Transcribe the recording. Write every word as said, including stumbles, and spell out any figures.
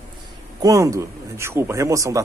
Quando, desculpa, remoção da